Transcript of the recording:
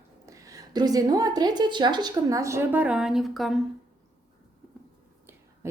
Друзі, ну а третя чашечка в нас вже Баранівка.